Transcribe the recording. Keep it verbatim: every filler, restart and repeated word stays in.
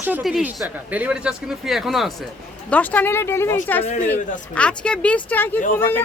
তিরিশ টাকা। Delivery charge কিন্তু ফ্রি এখনো আছে। দশটা নিলে delivery charge free. আজকে বিশ টাকা কি কমে?